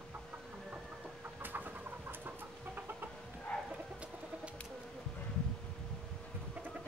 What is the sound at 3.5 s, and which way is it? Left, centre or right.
Chicken, centre.